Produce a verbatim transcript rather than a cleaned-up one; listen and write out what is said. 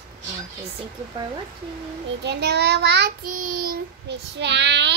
Okay, thank you for watching. Thank you for watching. Subscribe.